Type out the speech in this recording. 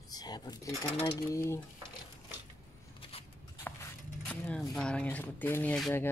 Saya berdirikan lagi. Ya, barangnya seperti ini aja.